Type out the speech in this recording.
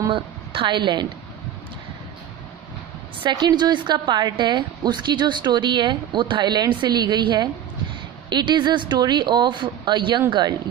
Thailand. Second जो इसका part है उसकी जो स्टोरी है वो थाईलैंड से ली गई है। It is a story of a young girl.